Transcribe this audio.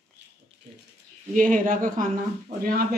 ये हेरा का खाना। और यहाँ पे।